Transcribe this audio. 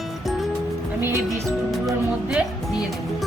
আমি এই বিস্কুটগুলোর মধ্যে দিয়ে দেবো।